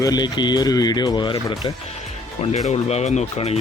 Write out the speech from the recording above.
ലേക്ക് ഈ ഒരു വീഡിയോ ഉപകാരപ്പെടട്ടെ. വണ്ടിയുടെ ഉൾഭാഗം നോക്കുകയാണെങ്കിൽ.